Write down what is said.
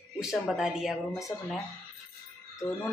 उस समय बता दिया करूँ मैं सबने। तो न्यू।